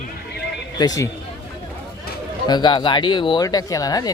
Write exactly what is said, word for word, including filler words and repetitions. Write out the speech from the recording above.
तशी गा गाडी ओव्हरटॅक केला ना.